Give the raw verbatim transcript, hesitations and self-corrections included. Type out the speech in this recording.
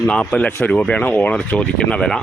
നാൽപ്പത് ലക്ഷം രൂപയാണ് ഓണർ ചോദിക്കുന്ന വില.